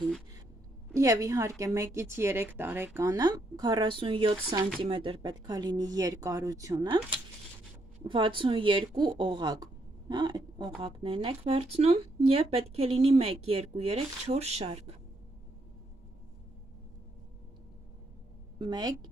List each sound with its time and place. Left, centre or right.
0.9 s a woman's voice: centre
18.6 s a woman's voice: centre